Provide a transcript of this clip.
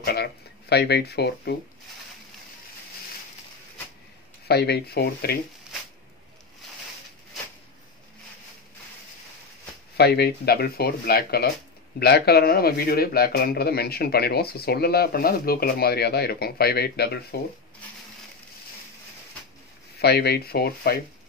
Colour 5842, 5843, 5844 black colour. Black கலர்னால் நம்ம வீடியோலேயே black கலர்ன்றதை mention பண்ணிடுவோம். ஸோ சொல்லலை அப்படின்னா அது ப்ளூ கலர் மாதிரியாக தான் இருக்கும். 5844, 5845.